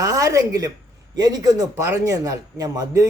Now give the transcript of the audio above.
ആരെങ്കിലും എനിക്കൊന്ന് പറഞ്ഞു തന്നാൽ ഞാൻ.